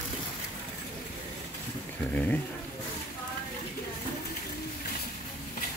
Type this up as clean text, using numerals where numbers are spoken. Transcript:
Okay.